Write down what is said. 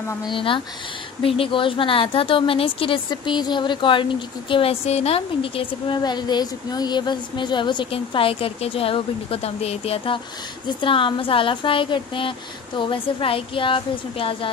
मामा ने ना भिंडी गोश्त बनाया था, तो मैंने इसकी रेसिपी जो है वो रिकॉर्ड नहीं की, क्योंकि वैसे ना भिंडी की रेसिपी मैं पहले दे चुकी हूँ। ये बस इसमें जो है वो चिकन फ्राई करके जो है वो भिंडी को दम दे दिया था। जिस तरह हम मसाला फ्राई करते हैं तो वैसे फ्राई किया, फिर इसमें प्याज।